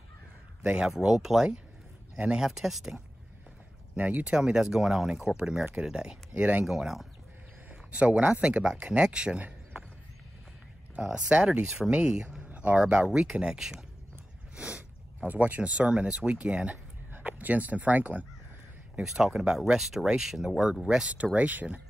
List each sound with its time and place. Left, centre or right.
0.6 s speech: centre
3.9 s speech: right
4.3 s speech: centre
6.3 s speech: right
6.6 s speech: centre
7.9 s speech: right
11.0 s speech: centre
14.5 s a sound: right
15.2 s speech: right
17.1 s speech: right
19.0 s speech: centre; by 21.8 s right